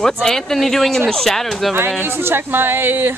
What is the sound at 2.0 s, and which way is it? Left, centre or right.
Speech, right.